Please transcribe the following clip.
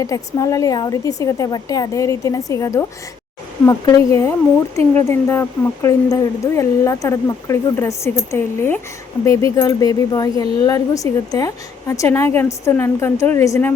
Text ಮಾಲಲ್ಲಿ ಯಾವ ರೀತಿ ಸಿಗುತ್ತೆ ಬಟ್ಟೆ, ಅದೇ ರೀತಿನೇ ಸಿಗೋದು. ಮಕ್ಕಳಿಗೆ 3 ತಿಂಗಳಿಂದ ಮಕ್ಕಳಿಂದ ಹಿಡಿದು ಎಲ್ಲ ಥರದ ಮಕ್ಕಳಿಗೂ ಡ್ರೆಸ್ ಸಿಗುತ್ತೆ ಇಲ್ಲಿ. Baby girl, baby ಬಾಯ್ ಎಲ್ಲರಿಗೂ ಸಿಗುತ್ತೆ. ಚೆನ್ನಾಗಿ ಅನಿಸ್ತು ನನಗಂತೂ. ರೀಸನಬಲ್.